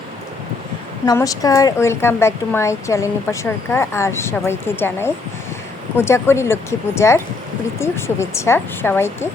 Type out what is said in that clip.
নমস্কার, welcome back to my channel Nipa Sarkar. আর সবাইকে জানাই কোজাগরী লক্ষ্মী পূজার প্রীতি শুভেচ্ছা সবাইকে।